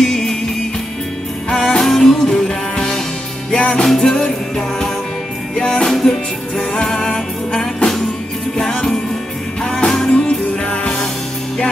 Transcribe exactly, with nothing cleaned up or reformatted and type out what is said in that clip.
Anugerah yang terindah yang tercipta aku itu kamu. Anugerah.